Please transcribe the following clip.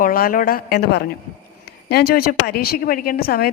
കൊള്ളാലോടാ എന്ന് പറഞ്ഞു. ഞാൻ ചോദിച്ചു, പരീക്ഷയ്ക്ക് പഠിക്കേണ്ട സമയത്ത്.